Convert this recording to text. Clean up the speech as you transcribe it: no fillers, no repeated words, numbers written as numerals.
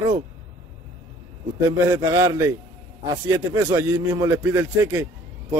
Usted en vez de pagarle a 7 pesos, allí mismo les pide el cheque.